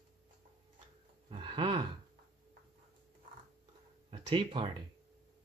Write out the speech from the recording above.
Aha! A tea party.